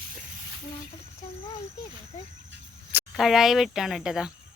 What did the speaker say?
കഴായി വെട്ടാണ് കേട്ടതാ.